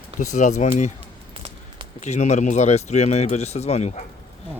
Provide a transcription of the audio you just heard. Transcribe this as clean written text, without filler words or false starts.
Tu sobie zadzwoni. Jakiś numer mu zarejestrujemy i będzie sobie dzwonił.